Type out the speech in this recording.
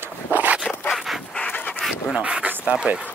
Bruno, stop it.